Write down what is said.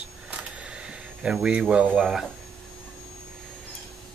And we will.